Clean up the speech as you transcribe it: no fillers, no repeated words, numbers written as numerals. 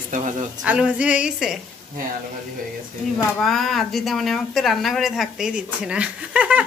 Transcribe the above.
ভাজা হচ্ছে। আলু ভাজি হয়ে গেছে? হ্যাঁ, আলু ভাজি হয়ে গেছে। বাবা, আদ্রিতা মানে আমাকে তো রান্নাঘরে থাকতেই দিচ্ছে না।